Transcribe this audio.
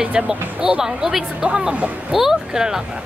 이제 먹고 망고빙수 또 한 번 먹고 그러려고요.